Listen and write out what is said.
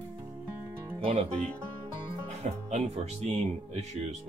One of the unforeseen issues